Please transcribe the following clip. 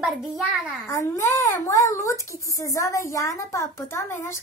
Barbijana. A ne, moja lutkica se zove Jana, pa po tome je naš